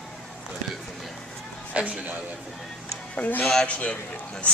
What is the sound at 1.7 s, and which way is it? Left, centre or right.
Speech, right.